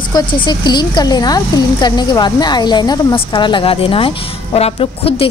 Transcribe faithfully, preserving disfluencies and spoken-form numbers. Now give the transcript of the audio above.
इसको अच्छे से क्लीन कर लेना है और क्लीन करने के बाद में आईलाइनर और मस्कारा लगा देना है। और आप लोग खुद देख।